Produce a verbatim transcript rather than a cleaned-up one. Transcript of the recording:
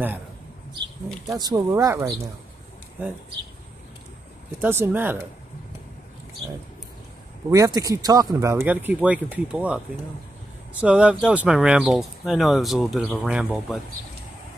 Matter. Right? That's where we're at right now. Right? It doesn't matter. Right? But we have to keep talking about it. We got to keep waking people up, you know. So that, that was my ramble. I know it was a little bit of a ramble, but